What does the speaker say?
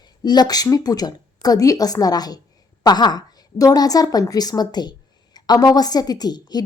लक्ष्मीपूजन कधी असणार आहे? पहा, 2025मध्ये अमावस्या तिथी ही.